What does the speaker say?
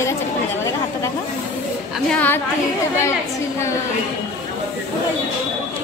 হাতটা দেখা। আমি হাত তুলতে পারছি না।